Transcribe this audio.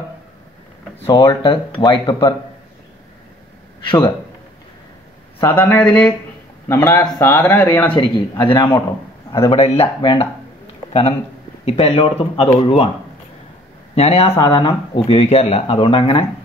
Salt, white pepper, sugar. സാധാരണ ഇതിൽ നമ്മുടെ സാധനം എറിയണം ശരിക്ക് അജിനോമോട്ടോ, അതിവിടെ ഇല്ല, വേണ്ട. കാരണം ഇപ്പം എല്ലായിടത്തും അത് ഒഴിവാണ്. ഞാൻ ആ സാധനം ഉപയോഗിക്കാറില്ല, അതുകൊണ്ട് അങ്ങനെ.